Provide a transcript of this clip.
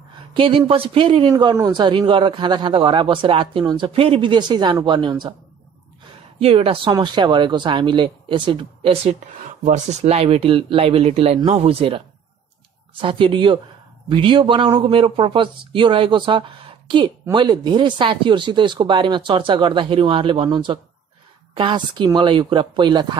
केही दिनपछि फेरि ऋण गर्नुहुन्छ, ऋण गरेर खाँदा खाँदा घर बसेर आत्तिनुहुन्छ, फेरि विदेशै जानुपर्ने हुन्छ। यो एउटा समस्या भएको छ हामीले एसेट भर्सेस लाइबिलिटीलाई नबुझेर। साथीहरू, यो भिडियो बनाउनुको मेरो पर्पज यो रहेको छ कि मैले धेरै साथीहरूसित यसको बारेमा चर्चा गर्दाखेरि उहाँहरूले भन्नुहुन्छ, काश कि मलाई यो कुरा पहिला थाहा।